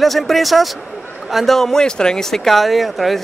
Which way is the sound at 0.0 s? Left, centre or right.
Centre.